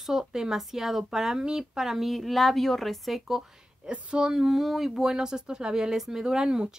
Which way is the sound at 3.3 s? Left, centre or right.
Centre.